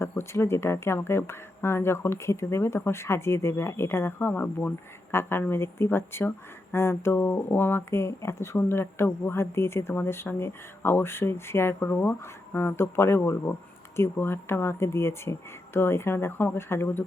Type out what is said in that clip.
করছিল, যেটা আর কি আমাকে যখন খেতে দেবে তখন সাজিয়ে দেবে। এটা দেখো আমার বোন, কাকার মেয়ে, দেখতেই পাচ্ছ। তো ও আমাকে এত সুন্দর একটা উপহার দিয়েছে, তোমাদের সঙ্গে অবশ্যই শেয়ার করব, তো পরে বলবো কী উপহারটা আমাকে দিয়েছে। তো এখানে দেখো আমাকে সাজুগুজু।